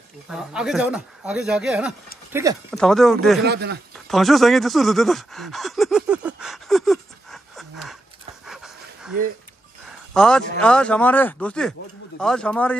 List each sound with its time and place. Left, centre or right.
0.3 s speech: centre
3.4 s speech: right
4.1 s a sound: centre
8.5 s pant: centre
9.8 s speech: centre